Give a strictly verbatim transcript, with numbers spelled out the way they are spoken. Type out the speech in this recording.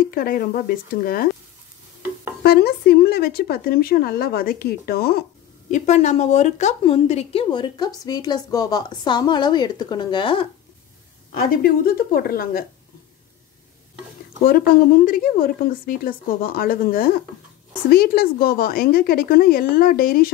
கடை ரொம்ப பெஸ்ட்டுங்க. பாருங்கள், சிம்மில் வச்சு பத்து நிமிஷம் நல்லா வதக்கிட்டோம். இப்போ நம்ம ஒரு கப் முந்திரிக்கு ஒரு கப் ஸ்வீட்லெஸ் கோவா சம அளவு எடுத்துக்கணுங்க. அது இப்படி உதுத்து போட்டுடலாங்க. ஒரு பங்கு முந்திரிக்கு ஒரு பங்கு ஸ்வீட்லெஸ் கோவா அளவுங்க. ஸ்வீட்லெஸ் கோவா எங்கே கிடைக்கும்னு எல்லா டெய்ரி